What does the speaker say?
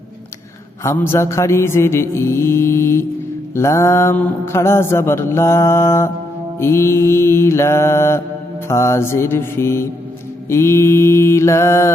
হামজা খাড়ি জের ই, লাম খাড়া জবর লা, ইলা, ফা জের ফি, ইলা।